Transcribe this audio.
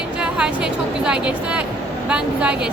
Her şey çok güzel geçti. Ben güzel geçti.